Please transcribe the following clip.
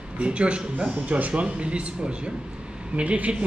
Ufuk Coşkun ben. Ufuk Coşkun. Milli sporcuyum. Milli fitness.